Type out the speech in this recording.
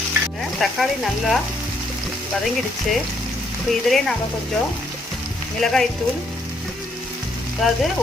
தக்காளி நல்லா வதங்கிடுச்சு. இப்போ இதிலே நாம் கொஞ்சம் மிளகாய்த்தூள், அதாவது